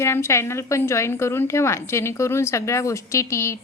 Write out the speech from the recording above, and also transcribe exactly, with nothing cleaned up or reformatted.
Channel पण join करून ठेवा, जेणेकरून सगळ्या गोष्टी टी.